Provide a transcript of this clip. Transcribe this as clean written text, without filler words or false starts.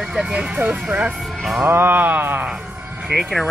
Toast for us. Ah, shaking around.